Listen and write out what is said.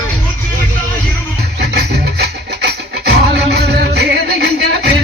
ஆலமர பேரு எங்க.